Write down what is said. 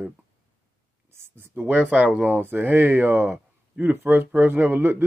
The website I was on said, hey, you the first person ever looked